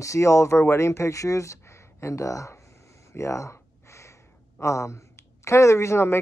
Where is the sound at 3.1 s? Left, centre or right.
Left.